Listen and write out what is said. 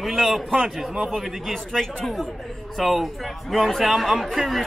We love punches, motherfuckers to get straight to it. So, you know what I'm saying? I'm curious.